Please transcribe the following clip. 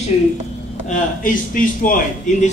Is destroyed in this.